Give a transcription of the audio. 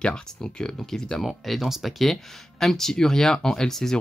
Carte. Donc évidemment, elle est dans ce paquet. Un petit Uria en LC0.